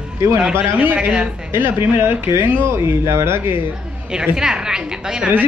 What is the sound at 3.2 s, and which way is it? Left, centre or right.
Speech, right.